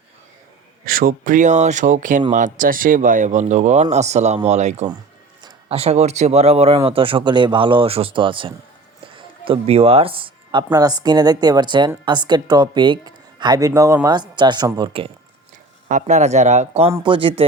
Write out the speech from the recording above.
সুপ্রিয় শৌখিন মাছ চাষি ভাই বন্ধুগণ, আসসালামু আলাইকুম। আশা করছি বরাবরের মতো সকলে ভালো ও সুস্থ আছেন। তো ভিউয়ার্স, আপনারা স্ক্রিনে দেখতে পাচ্ছেন আজকের টপিক হাইব্রিড মাগুর মাছ চাষ সম্পর্কে। আপনারা যারা কম পুঁজিতে